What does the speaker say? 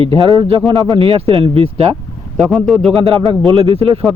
ঢেঁড়স যখন আপনার নিয়ে আসছিলেন বীজটা, তখন তো দোকানদার আপনাকে বলে দিয়েছিল।